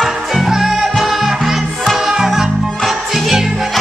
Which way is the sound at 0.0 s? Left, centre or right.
Centre.